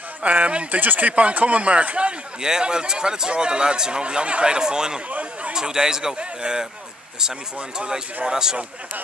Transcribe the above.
They just keep on coming, Mark. Yeah, well, it's credit to all the lads. You know, we only played a final 2 days ago, a semi-final 2 days before that, so.